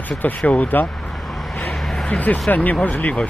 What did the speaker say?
Czy to się uda? Fizyczna niemożliwość.